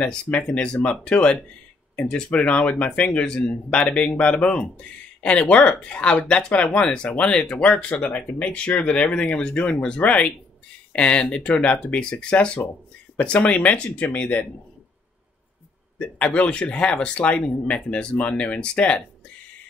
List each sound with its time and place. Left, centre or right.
0.4 s speech: centre
16.0 s speech: left